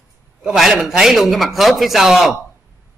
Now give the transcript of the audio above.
Có phải là mình thấy luôn cái mặt thớt phía sau không?